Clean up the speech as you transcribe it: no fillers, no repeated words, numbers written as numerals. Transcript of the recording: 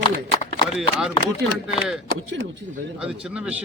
మరి 6 కోట్లు అంటే అది చిన్న విషయం.